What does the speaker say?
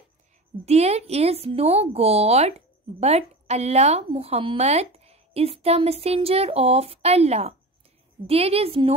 There is no God but Allah. Muhammad is the messenger of Allah. There is no